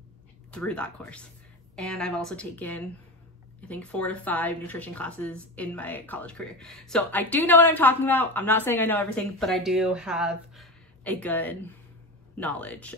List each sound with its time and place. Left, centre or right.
0.5 s speech: centre